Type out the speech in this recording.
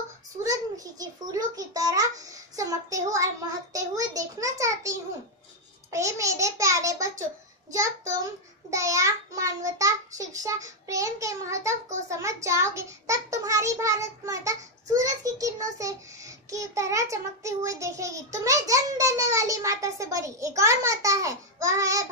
सूरजमुखी के फूलों की तरह चमकते हुए और महकते हुए देखना चाहती हूँ। ए मेरे प्यारे बच्चों, जब तुम दया, मानवता, शिक्षा, प्रेम के महत्व को समझ जाओगे, तब तुम्हारी भारत माता सूरज की किरणों से की तरह चमकते हुए देखेगी। तुम्हें जन्म देने वाली माता से बड़ी एक और माता है, वह है।